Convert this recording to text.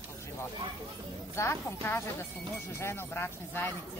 Života. Zakon kaže da su muž i žena u bračnoj zajednici.